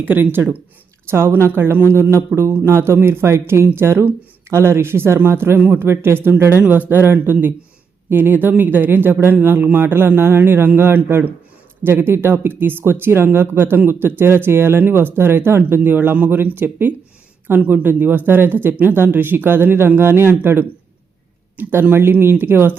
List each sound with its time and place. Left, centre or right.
0.0 s speech: right